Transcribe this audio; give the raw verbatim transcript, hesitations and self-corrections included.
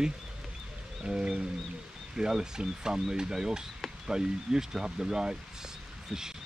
Um, the Ellison family, they also they used to have the rights for.